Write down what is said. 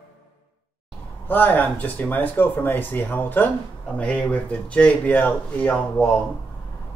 Hi, I'm Justin Manisco from AC Hamilton. I'm here with the JBL Eon 1.